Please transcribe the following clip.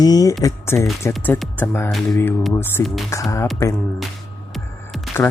นี้ SJ Gadget จะมารีวิวสินค้าเป็น กระ